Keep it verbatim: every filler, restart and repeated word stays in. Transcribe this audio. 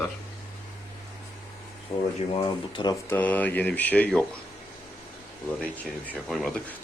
Sonracığıma bu tarafta yeni bir şey yok. Buralara hiç yeni bir şey koymadık.